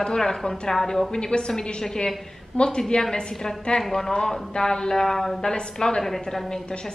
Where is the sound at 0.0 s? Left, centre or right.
Centre.